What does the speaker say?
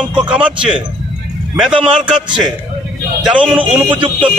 অঙ্ক কামাচ্ছে, মেধা মার খাচ্ছে, যারা অনুপযুক্ত।